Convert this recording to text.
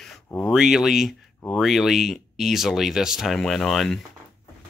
Really, really easily this time went on.